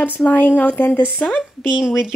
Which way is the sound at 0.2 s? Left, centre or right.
Left.